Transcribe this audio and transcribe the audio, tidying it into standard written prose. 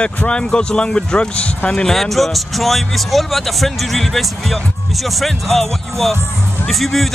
Crime goes along with drugs, hand in hand. Drugs, crime, it's all about the friends you really basically are. It's your friends are what you are. If you be with